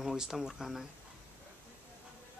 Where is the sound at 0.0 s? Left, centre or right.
Centre.